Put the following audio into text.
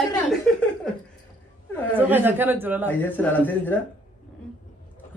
Suuqa akkana jira laa. Ayyee sila laaltee jira.